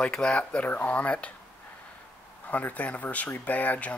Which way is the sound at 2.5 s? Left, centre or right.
Left.